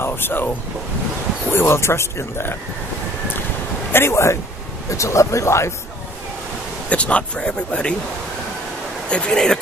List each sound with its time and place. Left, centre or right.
0.0 s speech: left
1.5 s speech: left
3.9 s speech: left
6.9 s speech: left
9.1 s speech: centre